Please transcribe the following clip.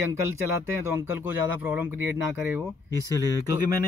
Uncle चलाते हैं तो अंकल को ज़्यादा प्रॉब्लम क्रिएट ना करे वो, इसीलिए। क्योंकि मैंने।